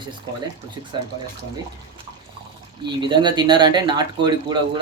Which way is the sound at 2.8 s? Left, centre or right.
Centre.